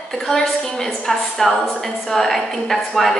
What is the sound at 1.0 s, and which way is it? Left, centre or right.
A woman's voice, centre.